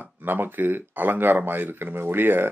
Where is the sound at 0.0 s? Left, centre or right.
Right.